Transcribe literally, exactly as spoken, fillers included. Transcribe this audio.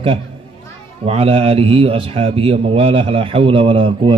Wa ala alihi wa ashabihi wa mawalah, la haula wala quwwata.